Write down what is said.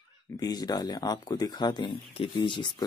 बीज डालें। आपको दिखा दें कि बीज इस प्रकार।